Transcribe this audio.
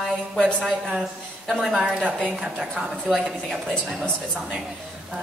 Website, emilymyron.bandcamp.com. If you like anything I play tonight, most of it's on there.